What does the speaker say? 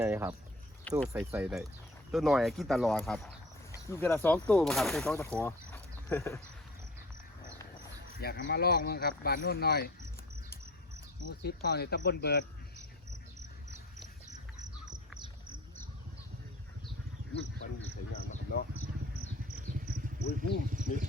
ญ่ครับ ตัวใส่ๆได้ตัวหน่อยกินตลอดครับ กินกระสองตัวมาครับใส่สองตะขอ อยากให้มาลองมั้งครับบ้านโน่นน้อย หมู่10เฮานี่ตำบลเบิด อุ้ยฟันใส่งานนะครับเนาะ อุ้ยพุ่มมี